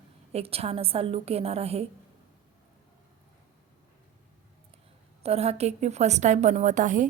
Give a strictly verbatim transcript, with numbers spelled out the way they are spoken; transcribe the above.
एक छान असा लुक येणार आहे. तर हा केक मी फर्स्ट टाईम बनवत आहे.